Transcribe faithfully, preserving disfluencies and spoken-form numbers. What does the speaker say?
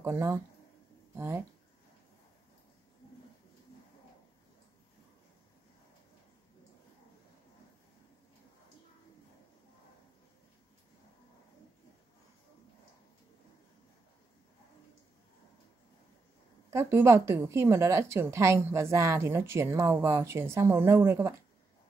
Còn non. Đấy. Các túi bào tử khi mà nó đã trưởng thành và già thì nó chuyển màu vào, chuyển sang màu nâu đây các bạn.